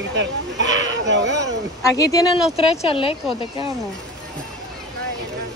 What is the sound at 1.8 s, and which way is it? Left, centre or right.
Speech, centre.